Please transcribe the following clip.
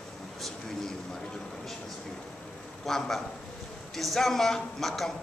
Sijui ni ma regional commissioner, sijui kwamba tizama makampuni.